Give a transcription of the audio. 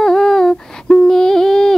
నే.